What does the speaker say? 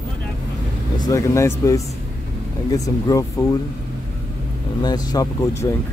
It's like a nice place. I can get some grilled food and a nice tropical drink.